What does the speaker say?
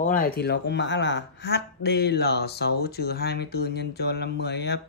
Mẫu này thì nó có mã là HDL6-24 nhân cho 50F.